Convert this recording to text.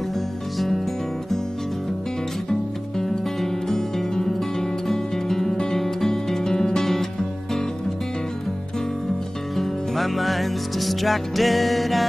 My mind's distracted.